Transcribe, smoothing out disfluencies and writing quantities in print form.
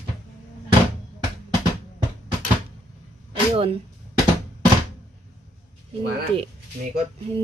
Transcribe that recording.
Ayun. Hindi. Umikot.